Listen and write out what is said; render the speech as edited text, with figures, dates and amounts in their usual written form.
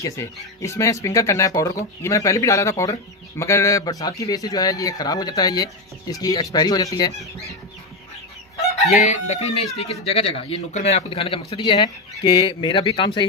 से इसमें स्प्रिंकल करना है पाउडर को। ये मैंने पहले भी डाला था पाउडर, मगर बरसात की वजह से जो है ये ख़राब हो जाता है, ये इसकी एक्सपायरी हो जाती है। ये लकड़ी में इस तरीके से जगह जगह, ये नुक्कड़ में आपको दिखाने का मकसद ये है कि मेरा भी काम सही।